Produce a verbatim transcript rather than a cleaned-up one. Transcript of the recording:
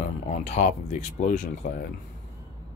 Um, on top of the explosion clad.